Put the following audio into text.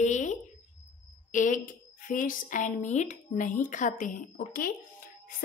Egg, fish and meat नहीं खाते हैं। ओके।